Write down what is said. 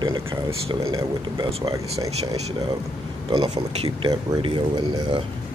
In the car is still in there with the belts, so I guess I ain't changed it out. Don't know if I'm gonna keep that radio in there.